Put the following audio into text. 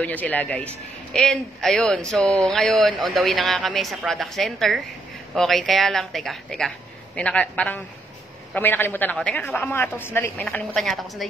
Nyo sila, guys. And, ayun. So, ngayon, on the way na nga kami sa product center. Okay, kaya lang, teka, teka. Parang may nakalimutan ako. Teka, baka mga to, sandali. May nakalimutan yata ako, sandali.